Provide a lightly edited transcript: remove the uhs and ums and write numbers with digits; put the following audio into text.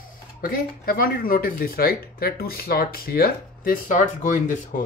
Okay, I want you to notice this, right? There are two slots here. These slots go in this hole.